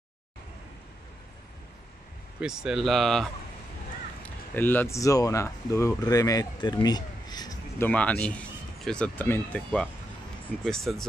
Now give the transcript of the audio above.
Questa è la zona dove vorrei mettermi domani, cioè esattamente qua, in questa zona.